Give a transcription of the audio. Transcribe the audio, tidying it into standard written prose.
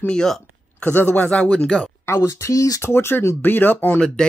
me up, because otherwise I wouldn't go. I was teased, tortured, and beat up on a day.